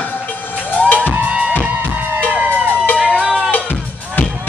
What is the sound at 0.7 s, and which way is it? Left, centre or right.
Music, left.